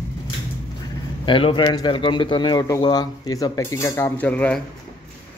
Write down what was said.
Hello friends, welcome to Tanay Auto Goa. ये सब packing का काम चल रहा है।